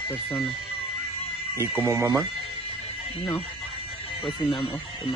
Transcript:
Persona. ¿Y como mamá? No, pues un amor.